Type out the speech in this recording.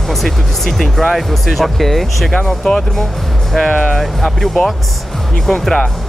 Conceito de sit and drive, ou seja, chegar no autódromo, abrir o box e encontrar.